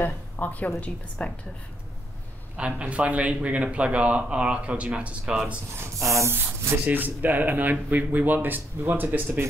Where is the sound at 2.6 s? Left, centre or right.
Centre.